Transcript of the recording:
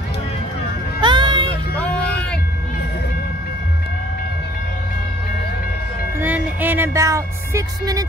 Bye! Bye! And then in about 6 minutes,